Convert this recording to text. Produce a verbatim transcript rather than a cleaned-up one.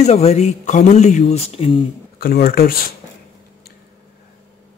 Are very commonly used in converters.